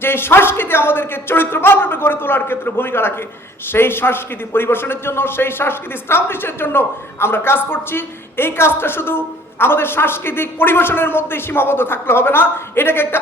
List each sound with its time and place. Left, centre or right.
0.0 s a man's voice: left